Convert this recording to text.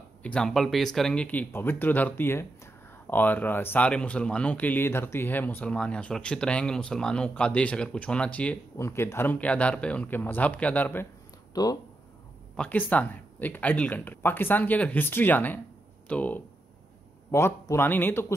Example पेश करेंगे कि पवित्र धरती है और सारे मुसलमानों के लिए धरती है, मुसलमान यहाँ सुरक्षित रहेंगे, मुसलमानों का देश अगर कुछ होना चाहिए उनके धर्म के आधार पे, उनके मज़हब के आधार पे, तो पाकिस्तान है एक आइडियल कंट्री। पाकिस्तान की अगर हिस्ट्री जाने तो बहुत पुरानी नहीं तो कुछ।